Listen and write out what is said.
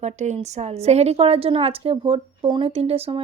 কাটে ইনশাআল্লাহ। সেহরি করার জন্য আজকে ভোর 2:45-র সময়।